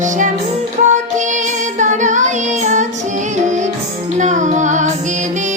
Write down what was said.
শ্যাম পথে দাঁড়াইয়াছে, না গেলে।